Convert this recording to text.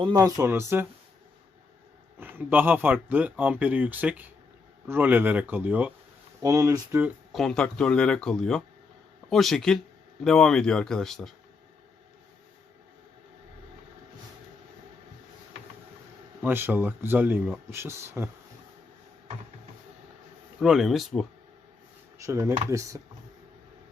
Ondan sonrası daha farklı amperi yüksek rölelere kalıyor. Onun üstü kontaktörlere kalıyor. O şekil devam ediyor arkadaşlar. Maşallah güzel lehim yapmışız. Heh. Rölemiz bu. Şöyle netleşsin.